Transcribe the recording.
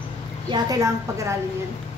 Yeah, kailangan pag-aralan yan.